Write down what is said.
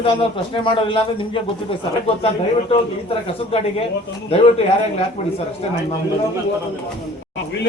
ಪ್ರಶ್ನೆ ಮಾಡೋದಿಲ್ಲ ಅಂದ್ರೆ ನಿಮ್ಗೆ ಗೊತ್ತಿದೆ ಸರ್, ಗೊತ್ತಾ? ದಯವಿಟ್ಟು ಈ ತರ ಕಸದ ಗಾಡಿಗೆ ದಯವಿಟ್ಟು ಯಾರ್ಯಾಗ್ಲಿ ಹಾಕ್ಬೇಡಿ ಸರ್, ಅಷ್ಟೇ ನಮ್ಮ.